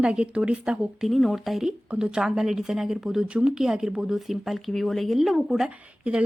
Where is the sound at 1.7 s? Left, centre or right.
Centre.